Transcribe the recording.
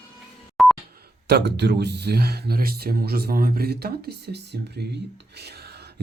Так, друзі, нарешті я можу з вами привітатися. Всім привіт.